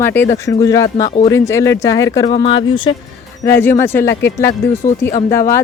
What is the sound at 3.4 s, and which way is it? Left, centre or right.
Speech, centre.